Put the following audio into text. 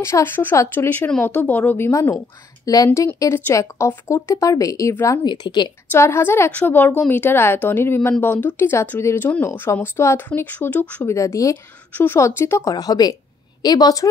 747-এর মতো বড় বিমানও ল্যান্ডিং এর চেক অফ করতে পারবে এই রানওয়ে থেকে। 4100 বর্গ মিটার আয়তনের বিমানবন্দরটি যাত্রীদের জন্য সমস্ত আধুনিক সুযোগ সুবিধা দিয়ে সুসজ্জিত করা হবে। এই বছর।